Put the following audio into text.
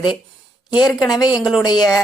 ஏற்கனவே எங்களுடைய